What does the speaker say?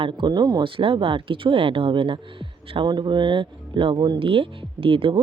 আর কোনো মশলা বা আর কিছু অ্যাড হবে না। সামান্য পরিমাণে লবণ দিয়ে দিয়ে দেবো।